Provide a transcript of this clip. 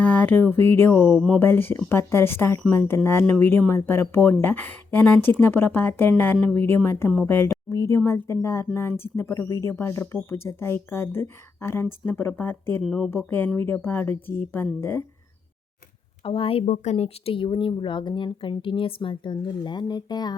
R video mobile ಪತ್ತರ start ಮಲ್ತುಂಡ ಆರ್ನ video ಮಲ್ಪರ ಪೋಂಡ ಯಾನ್ ಅಂಚಿತ್ತಿನ ಪೂರ ಪಾತೆರ್ಂಡ ಆರ್ನ ವೀಡಿಯೋ ಮಾತ ಮೊಬೈಲ್ ವೀಡಿಯೋ ಮಲ್ತುಂಡ ಆರ್ನ ಅಂಚಿತ್ತಿನ ಪೂರ ವೀಡಿಯೋ ಪಾಡ್ರೆ ಪೋಪುಜತ ಐಕಾದ್ ಆರ್ ಅಂಚಿತ್ತಿನ ಪೂರ ಪಾತೆರ್ನು ಬೊಕ ಯಾನ್ ವೀಡಿಯೋ ಪಾಡುಜಿ ಪಂದ್. ಅವು ಆಯಿ ಬೊಕ್ಕ ನೆಕ್ಸ್ಟ್ ಈವ್ನಿಂಗ್ ವ್ಲಾಗ್ನ್ ಯಾನ್ ಕಂಟಿನ್ಯೂಸ್ ಮಲ್ತೊಂದುಲ್ಲೆ. ನೆಟೆ.